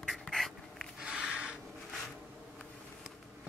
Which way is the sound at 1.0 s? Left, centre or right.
Centre.